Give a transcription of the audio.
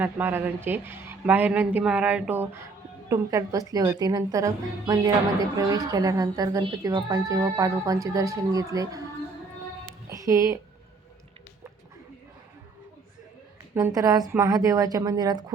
महाराजांचे. बाहेर नंदी महाराज टुमक्यात बसले होते. नंतर मंदिरामध्ये प्रवेश केल्यानंतर गणपती बाप्पांचे व पादुकांचे दर्शन घेतले. हे नंतर आज महादेवाच्या मंदिरात खूप.